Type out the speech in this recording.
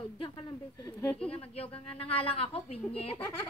Diyan ka lang, beso. Sige nga, mag-yoga nga na nga lang ako, pinyeta.